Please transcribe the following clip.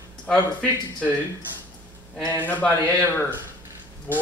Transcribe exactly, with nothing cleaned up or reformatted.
Over fifty-two, and nobody ever.